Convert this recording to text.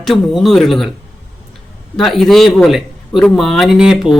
മറ്റു 3 വിരലുകൾ ഇതേപോലെ ഒരു മാനിനെ.